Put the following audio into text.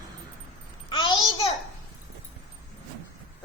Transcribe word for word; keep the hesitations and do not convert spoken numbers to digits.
ఐదు.